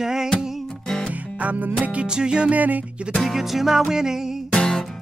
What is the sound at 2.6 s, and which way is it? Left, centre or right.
Music, right.